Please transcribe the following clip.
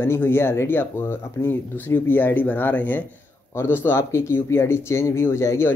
बनी हुई है ऑलरेडी, आप अपनी दूसरी UPI ID बना रहे हैं और दोस्तों आपकी एक UPI ID change भी हो जाएगी। और